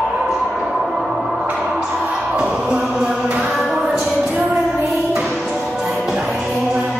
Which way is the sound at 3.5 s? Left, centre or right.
Centre.